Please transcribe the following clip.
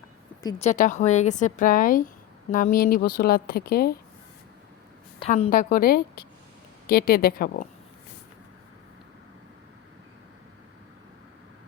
পিৎজাটা হয়ে গেছে প্রায়, নামিয়ে নিব চুলার থেকে, ঠান্ডা করে কেটে দেখাবো।